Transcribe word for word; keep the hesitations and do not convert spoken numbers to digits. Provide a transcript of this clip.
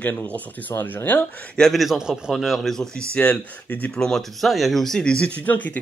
Ressortissants algériens, il y avait les entrepreneurs, les officiels, les diplomates et tout ça, il y avait aussi les étudiants qui étaient.